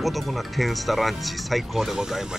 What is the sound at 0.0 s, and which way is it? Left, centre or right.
Speech, centre.